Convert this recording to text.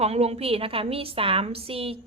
ของหลวงพี่นะคะ มี 3 4